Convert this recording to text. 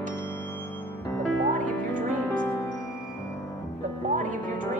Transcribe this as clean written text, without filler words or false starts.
The body of your dreams. The body of your dreams.